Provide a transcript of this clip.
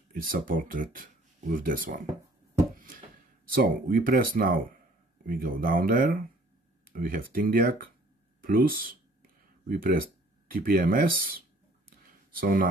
It's supported with this one. So we press now, we go down there, we have ThinkDiag plus, we press TPMS. So now